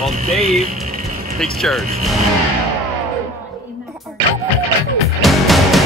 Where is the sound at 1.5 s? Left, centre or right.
Centre.